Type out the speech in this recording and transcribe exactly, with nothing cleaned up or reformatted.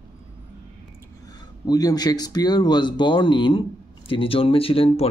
William Shakespeare was born in, তিনি জন্মেছিলেন।